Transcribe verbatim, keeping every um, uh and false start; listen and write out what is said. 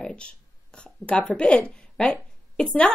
God forbid, right? It's not.